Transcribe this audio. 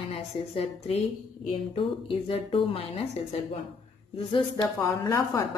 Minus Z3 into Z2 minus Z1. This is the formula for.